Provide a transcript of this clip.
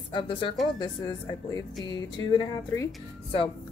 Of the circle. This is, I believe, the 2.5, 3. So.